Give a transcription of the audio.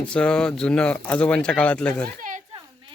आमचं जुनं आजोबांच्या काळातलं घर.